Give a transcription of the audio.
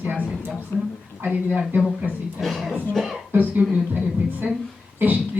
Siyaset yapsın, Aleviler demokrasiyi talep etsin, özgürlüğü talep etsin, eşitliği.